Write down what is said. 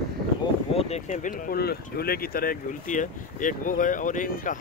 वो देखें बिल्कुल झूले की तरह एक झूलती है, एक वो है और एक उनका।